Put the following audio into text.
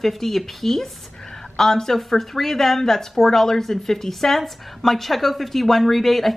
$50 a piece. So for three of them, that's $4.50. My Checco 51 rebate, I